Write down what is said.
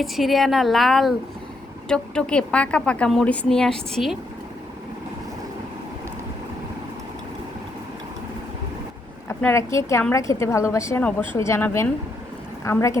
ছিঁড়ে আনা লাল টকটকে পাকা পাকা মরিচ নিয়ে আসছি। আপনারা কে কে আমরা খেতে ভালোবাসেন অবশ্যই জানাবেন। আমরা।